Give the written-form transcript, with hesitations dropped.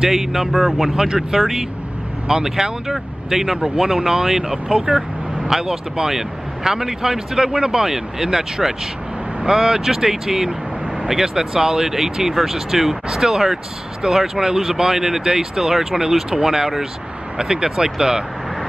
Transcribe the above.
Day number 130 on the calendar, day number 109 of poker. I lost a buy-in. How many times did I win a buy-in in that stretch? Just 18. I guess that's solid. 18 versus 2. Still hurts. Still hurts when I lose a buy-in in a day. Still hurts when I lose to one-outers. I think that's like the